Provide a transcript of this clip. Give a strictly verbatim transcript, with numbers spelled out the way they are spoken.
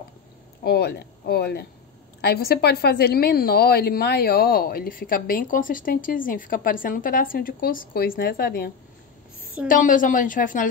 Olha, olha. Aí você pode fazer ele menor, ele maior, ele fica bem consistentezinho, fica parecendo um pedacinho de cuscuz, né, Sarinha? Sim. Então, meus amores, a gente vai finalizar.